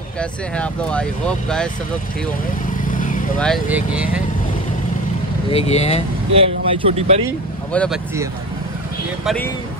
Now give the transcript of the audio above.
कैसे हैं आप लोग? I hope guys सब लोग ठीक होंगे। तो गाइस एक ये हैं, एक ये हैं, ये हमारी छोटी परी, अब वो तो बच्ची है हमारी, ये परी।